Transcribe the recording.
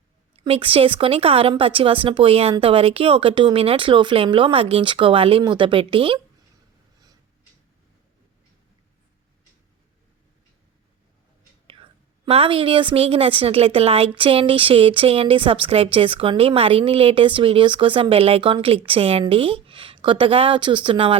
Mix చేసుకొని కారం పచ్చివాసన పోయేంత వరకు ఒక 2 మినిట్స్ లో ఫ్లేమ్లో మగ్గించుకోవాలి మూత పెట్టి. మా వీడియోస్ మీకు నచ్చినట్లయితే లైక్ చేయండి, షేర్ చేయండి, సబ్స్క్రైబ్ చేసుకోండి. మరిన్ని లేటెస్ట్ వీడియోస్ కోసం bell icon click చేయండి. కొత్తగా చూస్తున్న